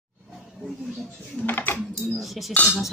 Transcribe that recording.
ꯁꯤꯁꯦ ꯉꯁꯥꯏ꯫